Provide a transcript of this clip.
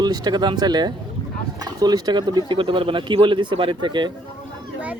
40 টাকা দাম চাইলে 40 টাকা তো বিক্রি করতে পারবে না। কি বলে দিছে বাড়ি থেকে?